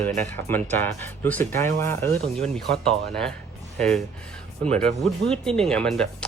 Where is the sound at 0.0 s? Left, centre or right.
Centre.